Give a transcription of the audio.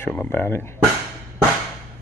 About it.